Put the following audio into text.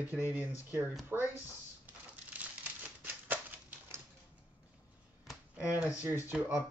The Canadiens, Carey Price. And a Series 2 of